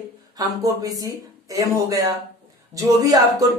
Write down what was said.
हमको PCM हो गया, जो भी आपको।